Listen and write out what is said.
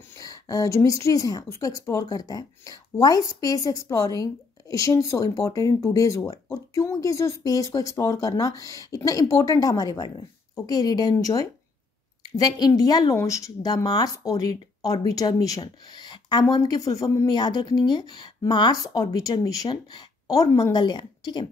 जो मिस्ट्रीज हैं उसको एक्सप्लोर करता है। Why space exploring is so important in today's world, और क्यों ये जो स्पेस को एक्सप्लोर करना इतना इंपॉर्टेंट है हमारे वर्ल्ड में। Okay, read and enjoy. When India launched the Mars Orbiter Mission, MOM की फुल फॉर्म हमें याद रखनी है, Mars orbiter mission और मंगलयान, ठीक है।